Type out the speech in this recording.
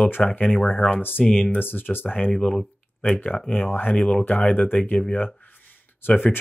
Track anywhere here on the scene. This is just a handy little, a handy little guide that they give you. So if you're